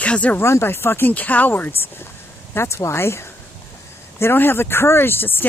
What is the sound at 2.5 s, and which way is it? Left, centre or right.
Speech, left.